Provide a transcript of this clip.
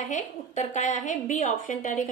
आहे. उत्तर काय आहे? बी ऑप्शन त्या ठिकाणी.